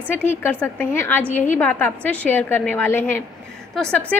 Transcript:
कैसे ठीक कर सकते हैं, आज यही बात आपसे शेयर करने वाले हैं। तो सबसे